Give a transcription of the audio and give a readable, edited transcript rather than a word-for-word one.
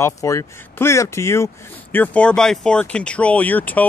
Off for you. Completely up to you. Your 4x4 control, your tow.